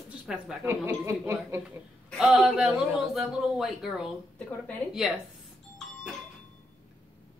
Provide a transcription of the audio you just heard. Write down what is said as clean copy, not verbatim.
Just pass it back. I don't know who these people are. That little white girl. Dakota Fanning? Yes.